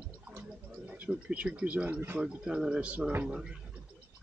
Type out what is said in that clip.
Çok küçük güzel bir koy. Bir tane restoran var.